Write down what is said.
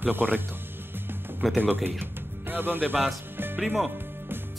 Lo correcto. Me tengo que ir. ¿A dónde vas, primo?